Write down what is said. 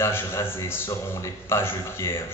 Rasés seront les pages vierges.